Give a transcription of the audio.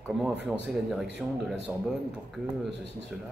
Comment influencer la direction de la Sorbonne pour que ceci, cela.